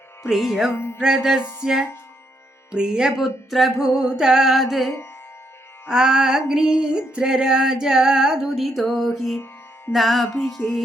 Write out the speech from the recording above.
പ്രിയവ്രതസ്യ പ്രിയപുത്രഭൂതാത് ആഗ്നീധ്രരാജാദുദിതോ he നാഭിഃ.